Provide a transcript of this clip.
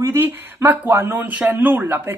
ID, ma qua non c'è nulla.